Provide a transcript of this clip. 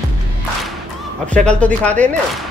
अब शक्ल तो दिखा दे इन्हें।